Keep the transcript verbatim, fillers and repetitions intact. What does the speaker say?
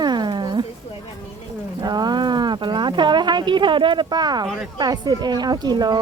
สวยๆแบบนี้เลย อ๋อปลาร้าเธอเอาไปให้พี่เธอด้วยหรือเปล่าแปดสิบเองเอากี่โล